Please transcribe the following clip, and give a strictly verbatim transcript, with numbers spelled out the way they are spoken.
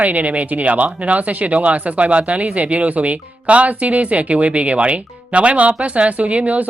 တွေနဲ့နာမည်ကြီးနေတာပါ။နှစ်ထောင့်ဆယ့်ရှစ်တုန်းက subscriber သန်းလေးဆယ်ပြည့်လို့ဆိုပြီးကားအစီးလေးဆယ် giveaway ပေးခဲ့ပါတယ်။နောက်ပိုင်းမှာပိုက်ဆံဆုကြေးမျိုး